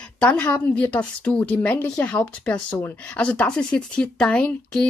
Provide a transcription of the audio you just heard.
Dann haben wir das Du, die männliche Hauptperson. Also das ist jetzt hier dein